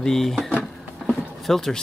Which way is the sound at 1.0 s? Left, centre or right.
Centre.